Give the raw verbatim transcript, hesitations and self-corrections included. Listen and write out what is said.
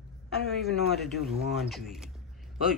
I don't even know how to do laundry. Well,